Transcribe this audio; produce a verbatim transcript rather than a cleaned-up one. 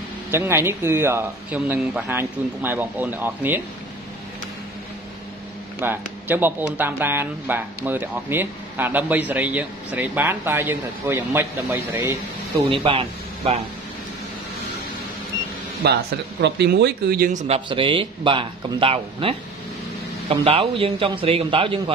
អញ្ចឹងថ្ងៃនេះគឺខ្ញុំនឹងបង្ហាញជូនពុកម៉ែបងប្អូនទាំងអស់គ្នាបាទអញ្ចឹងបងប្អូនតាមដានបាទមើលទាំងអស់គ្នាថាដើម្បីសេរីយើងសេរីបានតើយើងត្រូវធ្វើយ៉ាងម៉េចដើម្បីសេរីទូនេះបានបាទបាទគ្រាប់ទីមួយគឺយើងសម្រាប់សេរីបាទកម្ដៅណាកម្ដៅយើងចង់សេរីកម្ដៅយើង។